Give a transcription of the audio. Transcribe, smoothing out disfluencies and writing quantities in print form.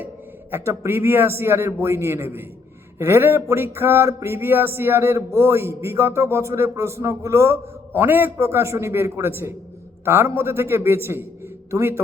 একটা প্রিভিয়াস ইয়ারের বই নিয়ে নেবে। রেলের পরীক্ষার প্রিভিয়াস ইয়ারের বই, বিগত বছরের প্রশ্নগুলো অনেক প্রকাশনী বের করেছে, তার মধ্যে থেকে বেছে তুমি।